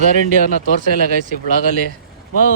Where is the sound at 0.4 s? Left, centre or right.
Left.